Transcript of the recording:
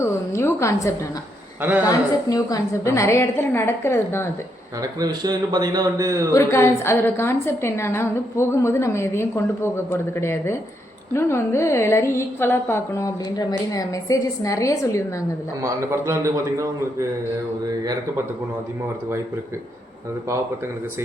New concept. ஆனால் concept, new concept நிறைய இடத்துல நடக்கிறது தான் அது. நடக்கிற விஷயம் இன்னும் பார்த்தீங்கன்னா வந்து அதோட கான்செப்ட் என்னன்னா வந்து போகும்போது நம்ம எதையும் கொண்டு போக போகிறது கிடையாது. இன்னொன்று வந்து எல்லாரையும் ஈக்குவலாக பார்க்கணும் அப்படின்ற மாதிரி மெசேஜஸ் நிறைய சொல்லியிருந்தாங்க அதில். ஆமாம், அந்த படத்தில் வந்து பார்த்தீங்கன்னா உங்களுக்கு ஒரு இறக்கப்பட்ட குணம் அதிகமாக வரதுக்கு வாய்ப்பு இருக்குது. அதாவது பாவப்பட்டவங்களுக்கு.